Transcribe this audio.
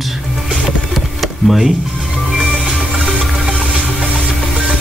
my.